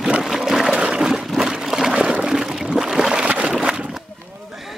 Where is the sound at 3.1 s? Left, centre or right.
Right.